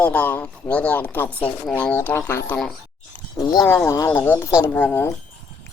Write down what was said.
இதை வீடியோ எடுத்தாச்சு, என் வீட்டில் காட்டணும். இது எங்கங்க இந்த வீட்டு சைடு போகுது.